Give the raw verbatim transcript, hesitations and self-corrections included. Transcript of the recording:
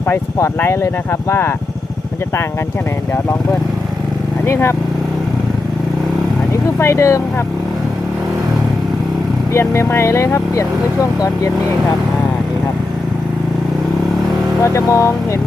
ไฟสปอตไลท์เลยนะครับว่ามันจะต่างกันแค่ไหน เดี๋ยวลองเบิ้ล อันนี้ครับ อันนี้คือไฟเดิมครับ เปลี่ยนใหม่ๆเลยครับ เปลี่ยนเมื่อช่วงตอนเย็นนี่เองครับ อ่า นี่ครับ ก็จะมองเห็น